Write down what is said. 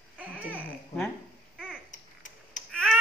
ฮะ